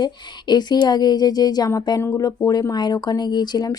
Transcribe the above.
এসেই আগে এই যে জামা প্যান্টগুলো পরে মায়ের ওখানে গিয়েছিলাম।